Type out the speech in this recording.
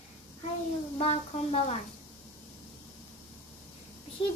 Hayır, balkonda var. Bir şey.